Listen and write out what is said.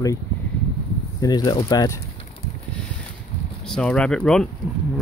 In his little bed. So rabbit run.